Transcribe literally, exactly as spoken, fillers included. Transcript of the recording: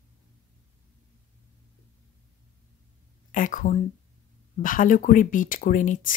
এখন ভালো করে বিট করে নিচ্ছি।